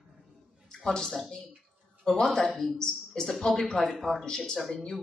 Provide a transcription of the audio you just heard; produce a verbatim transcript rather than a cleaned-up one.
What does that mean? Well, what that means is that public-private partnerships are being used.